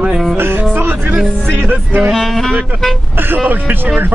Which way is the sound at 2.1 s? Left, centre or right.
Centre.